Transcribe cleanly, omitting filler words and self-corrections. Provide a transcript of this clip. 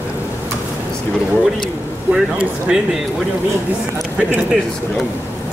Just give it a whirl. Where do you spin it? What do you mean? This is spin it. Just go.